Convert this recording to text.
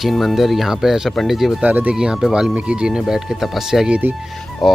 मंदिर। यहाँ पे ऐसा पंडित जी बता रहे थे कि यहाँ पे वाल्मीकि जी ने बैठ के तपस्या की थी।